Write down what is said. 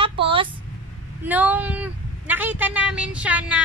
Tapos, nung nakita namin siya na